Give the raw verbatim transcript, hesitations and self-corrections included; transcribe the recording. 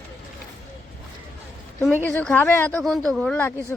তুমি কিছু খাবে? এতক্ষণ তো ঘুরলা, কিছু।